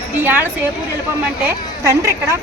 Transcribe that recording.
ఇవాళ సేపూరు వెళ్ళిపోమంటే తండ్రి ఇక్కడ.